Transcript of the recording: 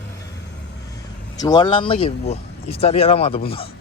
Cuvarlandı gibi bu. İftar yaramadı bunu.